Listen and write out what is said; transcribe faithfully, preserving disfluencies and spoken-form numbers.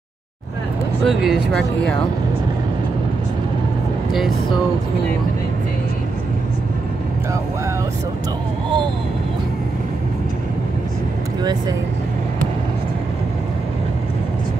Look at this rocket, y'all. That's so cool. Oh wow, so tall. U S A.